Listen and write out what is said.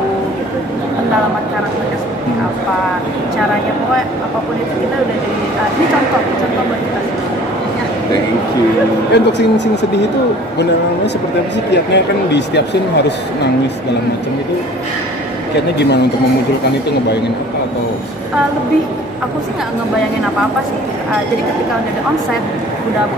Gitu, pendalaman karakternya seperti apa, caranya, pokoknya apapun itu kita udah jadi ini contoh contoh buat kita semua. Ya. Thank you. Ya, untuk scene-scene sedih itu pendalamannya seperti apa sih kiatnya? Kan di setiap scene harus nangis segala macam itu, kiatnya gimana untuk memunculkan itu, ngebayangin apa atau? Lebih aku sih nggak ngebayangin apa-apa sih. Jadi ketika udah di on set, udah.